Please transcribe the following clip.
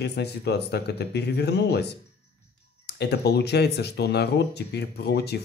Интересная ситуация, так это перевернулось. Это получается, что народ теперь против.